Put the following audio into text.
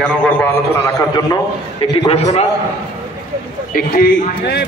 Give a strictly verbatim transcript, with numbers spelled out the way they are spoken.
জ্ঞানগর্ভ আলোচনা রাখার জন্য একটি ঘোষণা, একটি।